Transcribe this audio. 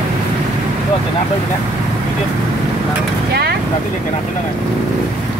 ទៅចំណាប់ទៅម្នាក់ទៀត ចា ដល់ទៀតចំណាប់ទៅហ្នឹងហើយ។